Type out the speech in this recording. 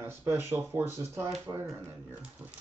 Special Forces TIE Fighter, and then your.